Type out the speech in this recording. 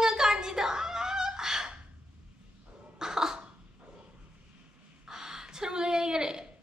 ꯀꯥꯟꯁꯤꯗ ꯁꯔꯨꯗ ꯌꯩꯈꯔꯦ꯫